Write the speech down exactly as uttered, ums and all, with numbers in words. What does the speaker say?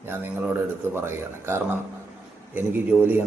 ഞാൻ നിങ്ങളോട് എടുത്ത് പറയുകയാണ്. കാരണം എനിക്ക് ജോലി.